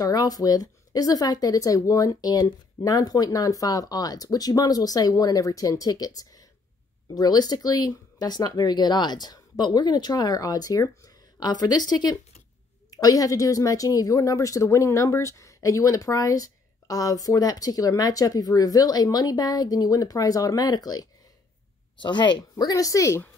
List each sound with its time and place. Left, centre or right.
0.0 s a woman's voice: left
21.9 s a woman's voice: left